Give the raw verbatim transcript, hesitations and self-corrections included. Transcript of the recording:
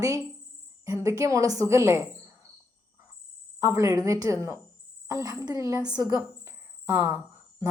എന്തൊക്കെയാ മോളെ, സുഖല്ലേ? അവൾ എഴുന്നേറ്റ് നിന്നു. അൽഹംദുലില്ലാ, സുഖം. ആ.